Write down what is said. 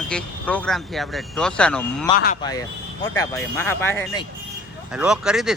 પ્રોગ્રામથી આપણે ઢોસાનો મહાપાયે, મોટા પાયે, મહાપાયે નહીં, લોક કરી દઈશ.